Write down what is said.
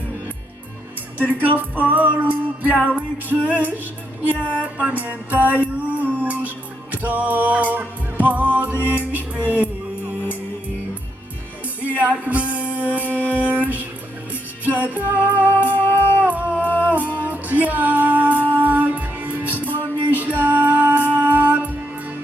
Tylko w polu biały krzyż nie pamięta już, kto pod nim śpi. Jak myśl sprzed lat, jak wspomnień ślad.